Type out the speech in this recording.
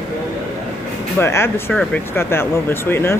But add the syrup, it's got that lovely sweetness.